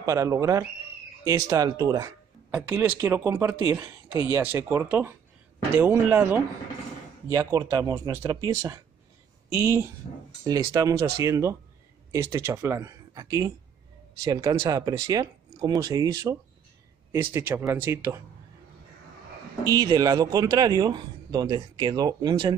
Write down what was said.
Para lograr esta altura. Aquí les quiero compartir que ya se cortó. De un lado ya cortamos nuestra pieza y le estamos haciendo este chaflán. Aquí se alcanza a apreciar cómo se hizo este chaflancito. Y del lado contrario, donde quedó un